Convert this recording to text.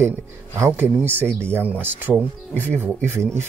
How can we say the young was strong even if